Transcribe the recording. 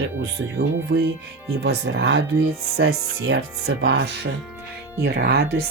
Узрю вы, и возрадуется сердце ваше, и радость.